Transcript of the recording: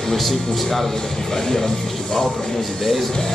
Conversei com os caras da confraria lá no festival, troquei umas ideias.